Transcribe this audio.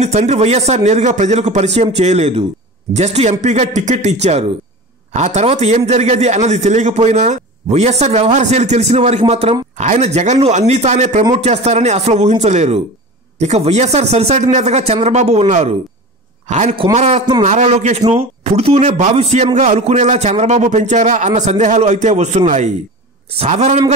తండ్రి వైఎస్ఆర్ నేరుగా ప్రజలకు పరిచయం చేయలేదు. జస్ట్ ఎంపీగా టికెట్ ఇచ్చారు. ఆ తర్వాత ఏం జరిగేది అన్నది తెలియకపోయినా వైఎస్ఆర్ వ్యవహార శైలి తెలిసిన వారికి మాత్రం ఆయన జగన్ను అన్నీ తానే ప్రమోట్ చేస్తారని అసలు ఊహించలేరు. ఇక వైఎస్ఆర్ సరిసాటి నేతగా చంద్రబాబు ఉన్నారు. ఆయన కుమారరత్నం నారా లోకేష్ ను పుడుతూనే భావి సీఎంగా అనుకునేలా చంద్రబాబు పెంచారా అన్న సందేహాలు అయితే వస్తున్నాయి. సాధారణంగా.